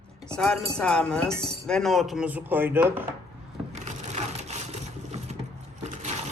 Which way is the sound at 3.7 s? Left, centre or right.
Right.